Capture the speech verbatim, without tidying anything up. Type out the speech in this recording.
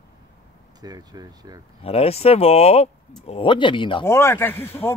Ty člověče, jak... Hraje se o hodně vína. Vole, tak si vzpomínej.